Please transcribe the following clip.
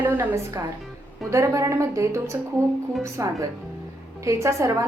Hello, नमस्कार. उदरभरणमध्ये तुमचं खूप खूप स्वागत. ठेचा सर्वांना.